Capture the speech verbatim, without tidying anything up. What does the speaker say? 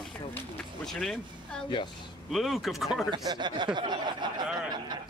What's your name? Uh, Yes. Luke, of course. All right.